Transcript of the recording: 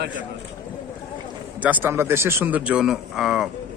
Just আমরা দেশের সৌন্দর্য।